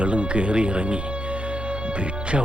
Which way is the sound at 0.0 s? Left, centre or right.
Right.